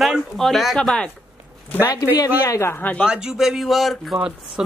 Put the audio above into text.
Front और इसका back, back भी अभी आएगा। हाँ जी, बाजू पे भी वर्क, बहुत।